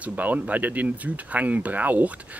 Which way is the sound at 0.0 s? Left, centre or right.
Right.